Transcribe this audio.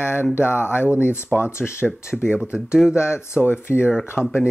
And I will need sponsorship to be able to do that. So if your company